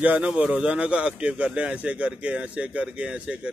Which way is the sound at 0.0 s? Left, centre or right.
Right.